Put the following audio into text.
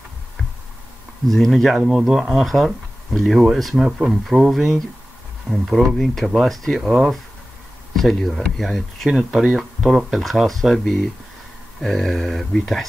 زين، نجي على موضوع آخر اللي هو اسمه improving capacity of cellular، يعني شنو الطرق الخاصة بتحسين.